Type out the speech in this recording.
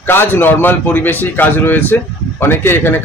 কাজ নর্মাল পরিবেশেই কাজ রয়েছে, অনেকে এখানে।